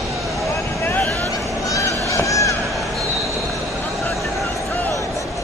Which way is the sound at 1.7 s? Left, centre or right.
Left.